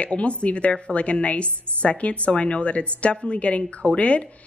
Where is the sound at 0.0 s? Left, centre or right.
Left.